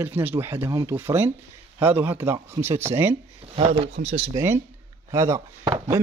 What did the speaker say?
الفناجل وحدهم متوفرين. هذو هكذا 95، هذو 75، هذا.